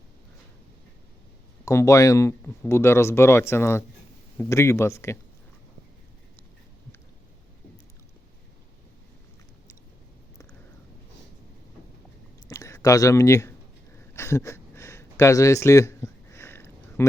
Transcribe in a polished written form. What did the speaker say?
Комбайн буде розбиратися на дрібазки. Каже мені, каже, якщо не